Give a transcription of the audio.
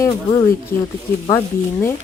Великі отакі бабіни.